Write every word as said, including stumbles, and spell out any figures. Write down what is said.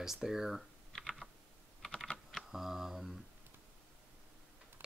There. Um,